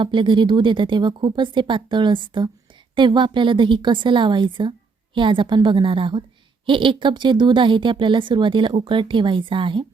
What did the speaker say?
आपल्या घरी दूध येतं तेव्हा खूपच ते पातळ असतं, तेव्हा आपल्याला दही कसं लावायचं हे आज आपण बघणार आहोत. हे 1 कप जे दूध आहे ते आपल्याला सुरुवातीला उकळत ठेवायचं आहे.